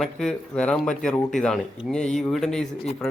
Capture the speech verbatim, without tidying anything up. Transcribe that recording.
എനിക്ക് വരാൻ പറ്റിയ റൂട്ട് ഇതാണ്. ഇങ്ങനെ ഈ വീടിന്റെ ഈ.